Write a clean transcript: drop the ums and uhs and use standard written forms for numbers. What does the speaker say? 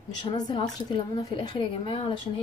مش هنزل عصرة الليمونة في الآخر يا جماعة علشان هي.